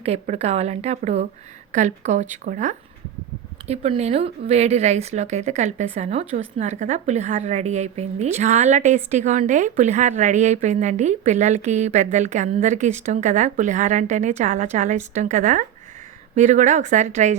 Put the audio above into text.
ఎప్పుడు కావాలంటే అప్పుడు కలుపుకోవచ్చు కూడా. ఇప్పుడు నేను వేడి రైస్లోకి అయితే కలిపేశాను. చూస్తున్నారు కదా, పులిహోర రెడీ అయిపోయింది. చాలా టేస్టీగా ఉండే పులిహోర రెడీ అయిపోయిందండి. పిల్లలకి పెద్దలకి అందరికీ ఇష్టం కదా పులిహోర అంటేనే, చాలా చాలా ఇష్టం కదా. మీరు కూడా ఒకసారి ట్రై.